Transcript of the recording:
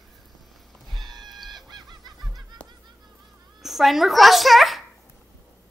Friend request her?